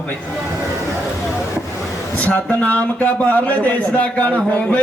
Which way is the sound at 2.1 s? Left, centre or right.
Left.